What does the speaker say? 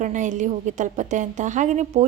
ಎಲ್ಲಿ ಹೋಗಿ ತಲುಪತ್ತೆ ಅಂತ. ಹಾಗೆಯೇ.